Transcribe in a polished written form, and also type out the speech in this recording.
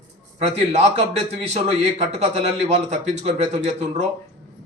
ప్రతి lockup death విషయంలో ఏ కట్టుకథలల్లి వాళ్ళు తప్పించుకునే ప్రయత్నం చేస్తుండ్రో.